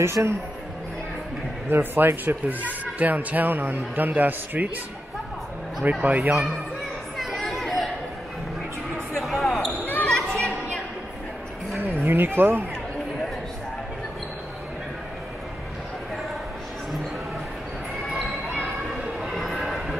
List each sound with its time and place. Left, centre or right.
0.0 s speech: right
1.7 s speech: right
6.0 s speech: right
7.3 s chatter: centre
9.2 s basketball bounce: centre
10.0 s a sound: centre
11.9 s speech: right
19.3 s a sound: centre